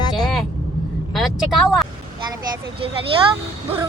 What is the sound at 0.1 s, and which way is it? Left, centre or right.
Vehicle, centre.